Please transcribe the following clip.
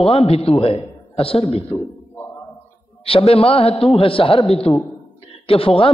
भी तू है असर भी तू, शब माह तू है सहर भी तू, कि फुगां।